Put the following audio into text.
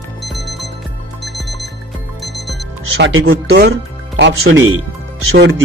সঠিক উত্তর option A, সর্দি।